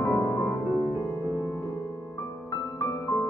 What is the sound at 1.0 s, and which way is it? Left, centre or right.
Music, right.